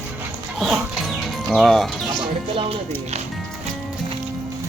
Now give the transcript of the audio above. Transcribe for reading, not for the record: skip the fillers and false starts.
हा. लावलं ते.